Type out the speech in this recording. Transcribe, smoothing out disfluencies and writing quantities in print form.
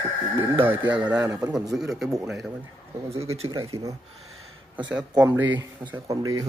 Đến đời Tiagra là vẫn còn giữ được cái bộ này các bác nhé. Vẫn còn giữ cái chữ này thì nó sẽ com lê, nó sẽ com lê.